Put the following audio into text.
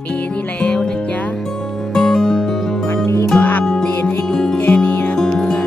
ปีที่แล้วนะจ๊ะ วันนี้ก็อัปเดตให้ดูแค่นี้นะเพื่อน